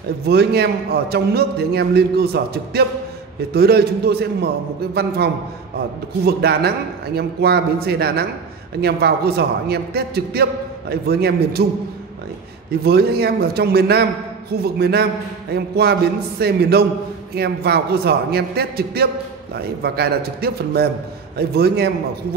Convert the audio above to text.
Với anh em ở trong nước thì anh em lên cơ sở trực tiếp. Thì tới đây chúng tôi sẽ mở một cái văn phòng ở khu vực Đà Nẵng, anh em qua bến xe Đà Nẵng, anh em vào cơ sở anh em test trực tiếp. Đấy, với anh em miền Trung. Đấy. Thì với anh em ở trong miền Nam, khu vực miền Nam, anh em qua bến xe miền Đông, anh em vào cơ sở anh em test trực tiếp. Đấy, và cài đặt trực tiếp phần mềm. Đấy, với anh em ở khu vực.